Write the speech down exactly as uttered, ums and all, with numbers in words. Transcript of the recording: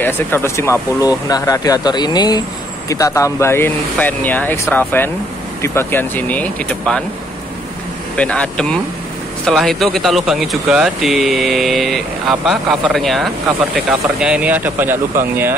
S X seratus lima puluh. Nah, radiator ini kita tambahin fan-nya, extra fan di bagian sini di depan, ben adem. Setelah itu kita lubangi juga di apa covernya, cover deck covernya ini ada banyak lubangnya.